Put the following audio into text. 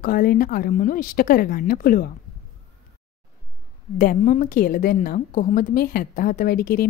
කාලීන අරමුණු ඉෂ්ට කරගන්න පුළුවන්. දැන් මම කියලා දෙන්නම් කොහොමද මේ 77 වැඩි කිරීම.